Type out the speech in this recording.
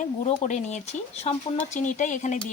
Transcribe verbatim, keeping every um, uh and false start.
গুঁড়ো করে নিয়েছি। সম্পূর্ণ চিনিটাই এখানে দিয়ে।